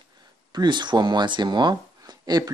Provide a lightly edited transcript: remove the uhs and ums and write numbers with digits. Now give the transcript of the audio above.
Plus fois moins, c'est moins, et.